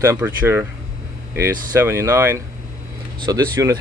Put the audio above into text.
Temperature is 79. So this unit